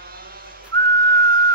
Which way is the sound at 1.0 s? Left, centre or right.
Right.